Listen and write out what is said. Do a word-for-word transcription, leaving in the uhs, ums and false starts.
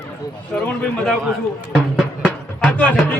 સરવણભાઈ મજા પૂછું. આ તો.